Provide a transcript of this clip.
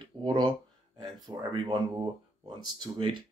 order, and for everyone who wants to wait.